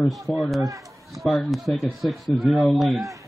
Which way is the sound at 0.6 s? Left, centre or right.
Right.